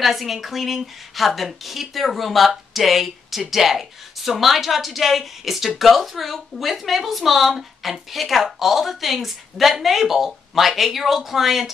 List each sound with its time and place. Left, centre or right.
0.0 s a woman's voice: centre